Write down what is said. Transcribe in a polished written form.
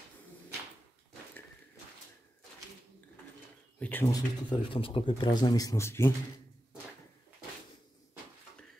Většinou jsou to tady v tom sklepě prázdné místnosti.